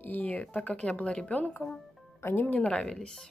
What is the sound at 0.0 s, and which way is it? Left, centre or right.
Speech, left.